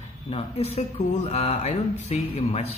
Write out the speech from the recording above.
Now it's a cool. I don't see much.